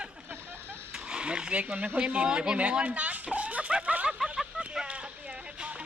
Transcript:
เม็ดเล็กมันไม่ค่อยกินเลยพวกเนี้ย